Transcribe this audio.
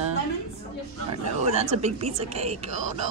Oh no, that's a big piece of cake. Oh no.